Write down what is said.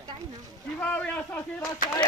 Die Warriors, okay, was.